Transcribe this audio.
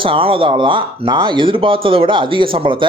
ஆனதால தான் நான் எதிர்பார்த்ததை விட அதிக சம்பளத்தை.